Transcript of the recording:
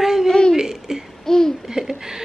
Cry baby.